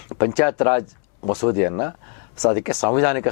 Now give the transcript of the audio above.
ಪಂಚಾಯತ್ ರಾಜ್ ಮಸೂದೆಯನ್ನು ಅದಕ್ಕೆ ಸಾಂವಿಧಾನಿಕ.